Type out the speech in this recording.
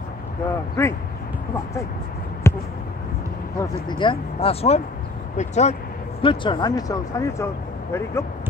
The green. Come on, take. Perfect again. Last one. Quick turn. Good turn. On your toes. On your toes. Ready, go.